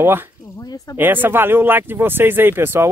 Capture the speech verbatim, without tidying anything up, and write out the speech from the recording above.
Ó. Essa valeu o like de vocês aí, pessoal.